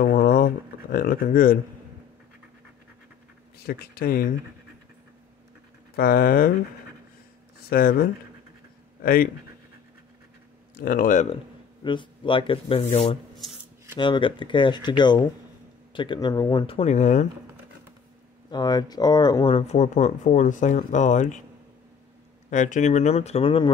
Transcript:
One off, ain't looking good. 16, 5, 7, 8, and 11. Just like it's been going. Now we got the cash to go. Ticket number 129. Odds are at 1 in 4.4, the same odds. Match any number to the number.